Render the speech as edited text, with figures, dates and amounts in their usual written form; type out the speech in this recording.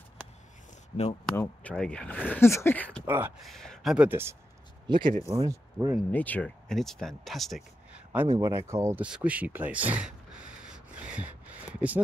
No, no, try again. It's like, how about this? Look at it, woman. We're in nature, and it's fantastic. I'm in what I call the squishy place. It's not.